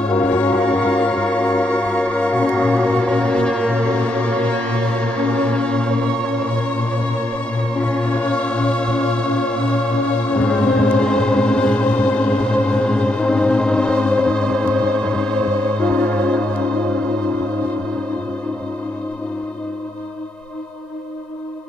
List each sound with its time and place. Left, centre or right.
0.0 s music: left
7.7 s music: left